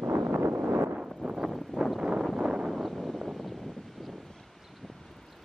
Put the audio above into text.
(no speech)